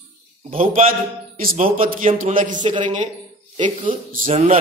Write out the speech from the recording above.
बहुपद, इस बहुपद की हम तुलना किससे करेंगे? एक जनरल।